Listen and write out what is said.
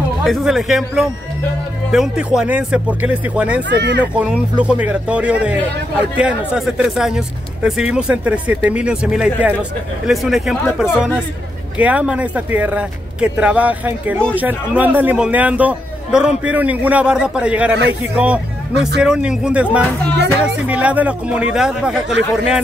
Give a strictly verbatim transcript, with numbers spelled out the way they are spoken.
Ese es el ejemplo de un tijuanense, porque él es tijuanense, vino con un flujo migratorio de haitianos. Hace tres años recibimos entre siete mil y once mil haitianos. Él es un ejemplo de personas que aman esta tierra, que trabajan, que luchan, no andan limoneando, no rompieron ninguna barda para llegar a México, no hicieron ningún desmán, se han asimilado a la comunidad baja californiana.